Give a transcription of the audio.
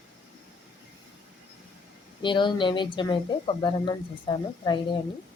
ఈరోజు నైవేద్యం అయితే కొబ్బరన్నం చేశాను, ఫ్రైడే అని.